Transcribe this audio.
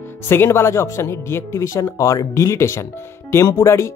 Second वाला जो option है डीएक्टिवेशन और डिलीटेशन, टेम्पोररी।